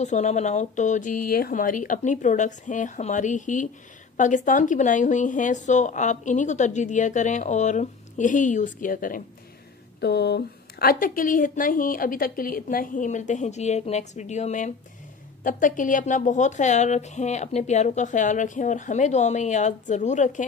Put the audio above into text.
सोना बनाओ। तो जी ये हमारी अपनी प्रोडक्ट्स हैं, हमारी ही पाकिस्तान की बनाई हुई हैं, सो आप इन्हीं को तरजीह दिया करें और यही यूज़ किया करें। तो आज तक के लिए इतना ही, अभी तक के लिए इतना ही। मिलते हैं जी एक नेक्स्ट वीडियो में। तब तक के लिए अपना बहुत ख्याल रखें, अपने प्यारों का ख्याल रखें और हमें दुआ में याद ज़रूर रखें।